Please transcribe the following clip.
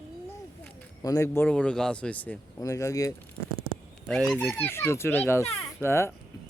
অনেক বড় বড় গাছ হয়েছে অনেক আগে। এই যে কৃষ্ণচূড়া গাছটা।